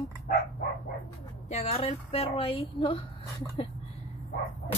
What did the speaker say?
Te agarra el perro ahí, ¿no?